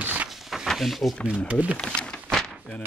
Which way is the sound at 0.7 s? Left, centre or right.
Centre.